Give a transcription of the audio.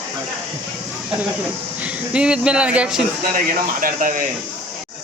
ನೀನಿದ್ಮೇಲೆ ನನಗೆ ಆಕ್ಷನ್. ಏನೋ ಮಾತಾಡ್ತಾವೆ.